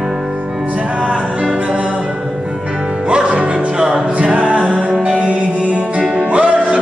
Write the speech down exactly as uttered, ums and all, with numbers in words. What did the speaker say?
And I love you. Worship Him, church. And I need you. Worship.